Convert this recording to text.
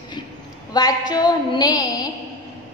વાંચો ને.